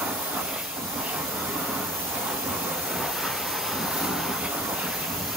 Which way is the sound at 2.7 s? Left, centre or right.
Centre.